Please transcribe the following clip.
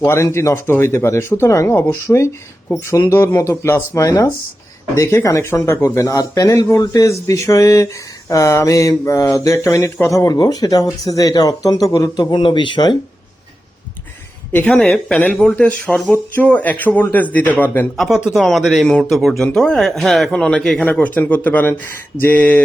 Warranty নষ্ট হইতে পারে। সুতরাং অবশ্যই খুব সুন্দর মতো প্লাস মাইনাস দেখে কানেকশনটা করবেন। আর প্যানেল ভোল্টেজ বিষয়ে আমি দু একটা মিনিট কথা বলবো। সেটা হচ্ছে যে এটা অত্যন্ত গুরুত্বপূর্ণ বিষয়। এখানে প্যানেল ভোল্টেজ সর্বোচ্চ 100 ভোল্টেজ দিতে পারবেন আপাতত আমাদের এই মুহূর্ত পর্যন্ত। হ্যাঁ, এখন অনেকে এখানে কোশ্চেন করতে পারেন যে